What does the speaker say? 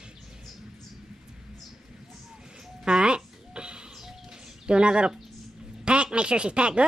Alright. Do another little pack, make sure she's packed good.